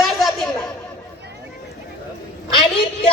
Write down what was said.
जातींना आणि.